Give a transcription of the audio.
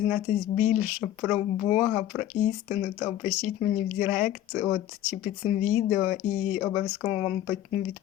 Дізнатись більше про Бога, про істину, то пишіть мені в Директ, от, чи під цим відео, і обов'язково вам.